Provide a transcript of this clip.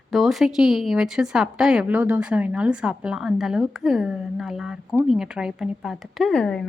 தோசைக்கு வச்சு சாப்பிட்டா எவ்வளோ தோசை வேணாலும் சாப்பிட்லாம், அந்த அளவுக்கு நல்லாயிருக்கும். நீங்கள் ட்ரை பண்ணி பார்த்துட்டு.